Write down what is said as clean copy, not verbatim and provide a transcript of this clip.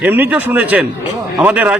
এমনিতেও শুনেছেন আমাদের।